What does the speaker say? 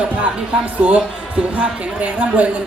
ภาพมีความสุข สุขภาพแข็งแรงร่ำรวยเงิน